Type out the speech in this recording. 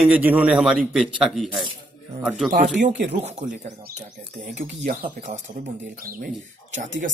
जिन्होंने हमारी उपेक्षा की है। और जो पार्टियों के रुख को लेकर आप क्या कहते हैं, क्योंकि यहाँ पे खासतौर पर बुंदेलखंड में जातिगत।